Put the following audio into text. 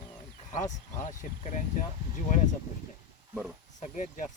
घास हा शेतकऱ्यांच्या जिव्हाळ्याचा प्रश्न आहे. बरोबर. सगळ्यात जास्त.